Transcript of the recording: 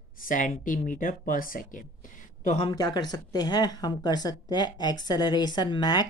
centimetre per second. तो हम क्या कर सकते हैं, हम कर सकते हैं एक्सेलरेशन मैक्स।